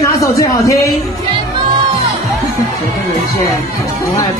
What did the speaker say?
哪首最好听？全部。前面沦陷，不爱。